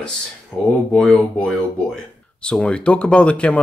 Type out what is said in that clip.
Oh boy, oh boy, oh boy. So when we talk about the camera,